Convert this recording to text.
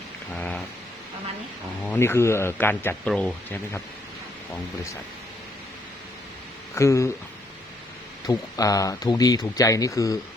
ครับ ประมาณนี้ค่ะ อ๋อ นี่คือการจัดโปรใช่ไหมครับ ของบริษัท คือถูกดีถูกใจนี่คือ